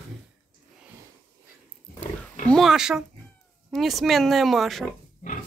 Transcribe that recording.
Маша. Несменная Маша.